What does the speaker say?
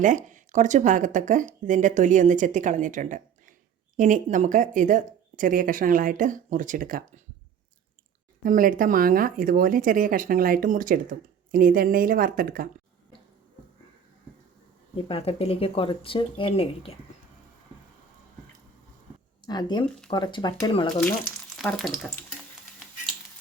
കുറച്ച് ഭാഗത്തൊക്കെ ഇതിന്റെ തൊലിയൊന്ന് ചെത്തിക്കളഞ്ഞിട്ടുണ്ട്. ഇനി നമുക്ക് ഇത് ചെറിയ കഷ്ണങ്ങളായിട്ട് മുറിച്ചെടുക്കാം. നമ്മളെടുത്ത മാങ്ങ ഇതുപോലെ ചെറിയ കഷ്ണങ്ങളായിട്ട് മുറിച്ചെടുത്തു. ഇനി ഇത് എണ്ണയിൽ വറുത്തെടുക്കാം. ഈ പാത്രത്തിലേക്ക് കുറച്ച് എണ്ണ ഒഴിക്കാം. ആദ്യം കുറച്ച് വറ്റൽ മുളകൊന്ന് വറുത്തെടുക്കാം.